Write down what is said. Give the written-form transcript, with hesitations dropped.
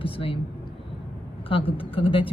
Своим. Когда.